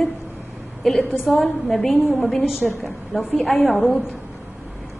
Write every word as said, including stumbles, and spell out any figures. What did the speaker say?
الاتصال ما بيني وما بين الشركة، لو في اي عروض.